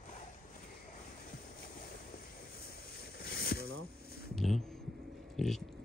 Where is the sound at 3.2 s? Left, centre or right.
Left.